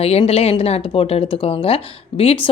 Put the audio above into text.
எண்டில் எண்டு நாட்டு போட்டு எடுத்துக்கோங்க. பீட்ஸ்.